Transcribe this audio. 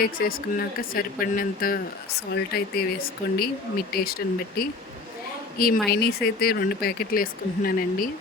Flakes వేసుకున్నాక సరిపడినంత salt అయితే వేసుకోండి మీ టేస్ట్ని బట్టి. ఈ మైనీస్ అయితే 2 ప్యాకెట్లు వేసుకుంటున్నానండి.